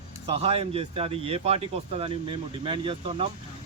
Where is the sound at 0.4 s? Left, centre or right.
Right.